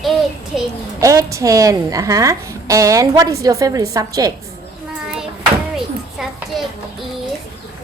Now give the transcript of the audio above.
8 10. 8 10 And what is your favorite subject? My favorite subject is